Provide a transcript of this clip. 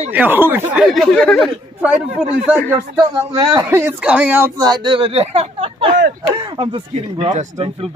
Try to put inside your stomach, man. It's coming outside, David. I'm just kidding, bro. Don't feel